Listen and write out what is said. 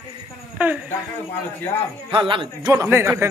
हाँ ला जो ना। नहीं।